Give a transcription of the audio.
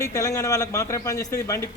తెలంగాణ వాళ్ళకి మాత్రమే పనిచేస్తుంది బండి.